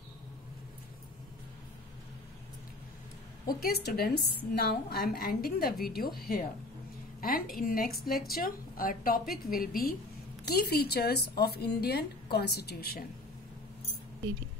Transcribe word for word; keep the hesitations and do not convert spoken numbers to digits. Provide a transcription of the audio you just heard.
Okay students, now I am ending the video here, and in next lecture our topic will be key features of Indian Constitution.